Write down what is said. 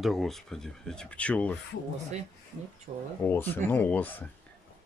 Да господи, эти пчелы. Осы, не пчелы. Осы, ну осы.